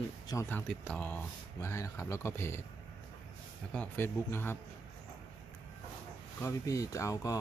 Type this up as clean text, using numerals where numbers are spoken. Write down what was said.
ช่องทางติดต่อไว้ให้นะครับ แล้วก็เพจ แล้วก็ Facebook นะครับ ก็พี่ๆจะเอาก็